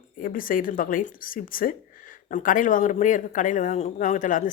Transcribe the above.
எப்படி செய்யுதுன்னு பார்க்கலாம். சிப்ஸு நம்ம கடையில் வாங்குற மாதிரியே இருக்கும். கடையில் வாங்கிறதில்ல அந்த.